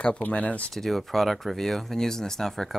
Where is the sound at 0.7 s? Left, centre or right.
Centre.